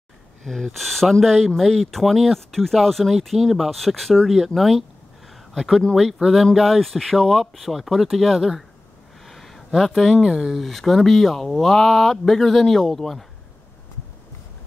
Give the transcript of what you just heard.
It's Sunday, May 20th, 2018, about 6:30 at night. I couldn't wait for them guys to show up, so I put it together. That thing is going to be a lot bigger than the old one.